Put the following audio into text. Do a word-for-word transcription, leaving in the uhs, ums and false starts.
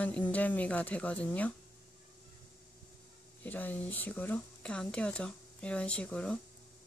인절미가 되거든요. 이런 식으로 이렇게 안 떼어져. 이런 식으로.